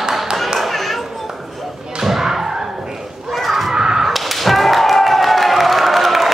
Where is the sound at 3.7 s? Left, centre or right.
Centre.